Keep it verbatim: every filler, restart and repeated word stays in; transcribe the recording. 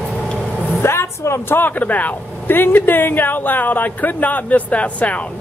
That's what I'm talking about. Ding ding out loud. I could not miss that sound.